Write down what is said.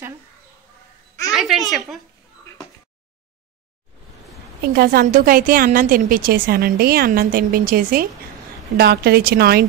Hi friends చెప్పు. ఇంకా సంతుకైతే అన్నం తినిపించేసానండి. అన్నం తినిపించేసి డాక్టర్ ఇచ్చిన.